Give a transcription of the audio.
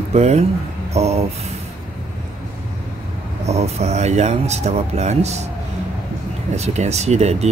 Of young Sitava plants. As you can see that